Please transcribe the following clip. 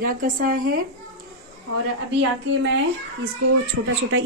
कसा है। और अभी आके मैं इसको छोटा छोटा।